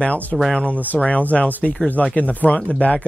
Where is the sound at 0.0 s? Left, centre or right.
Left.